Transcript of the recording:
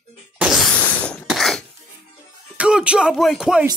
Good job, Rayquaza!